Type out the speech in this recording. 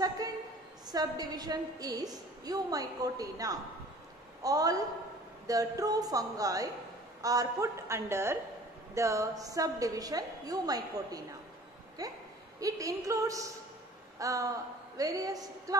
Second subdivision is Eumycotina. All the true fungi are put under the subdivision Eumycotina. Okay. It includes various